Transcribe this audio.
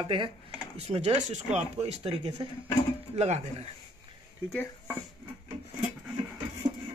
हैं। इसमें जस्ट इसको आपको इस तरीके से लगा देना है, ठीक है।